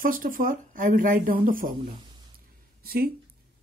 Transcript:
First of all, I will write down the formula. See,